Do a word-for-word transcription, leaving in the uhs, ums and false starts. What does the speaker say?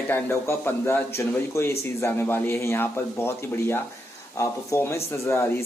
तांडव का पंद्रह जनवरी को ये सीरीज आने वाली है। यहाँ पर बहुत ही बढ़िया परफॉर्मेंस नजर आ रही है।